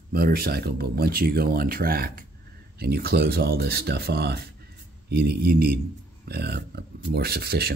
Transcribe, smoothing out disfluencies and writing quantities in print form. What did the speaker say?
motorcycle, but once you go on track and you close all this stuff off, you need more sufficient.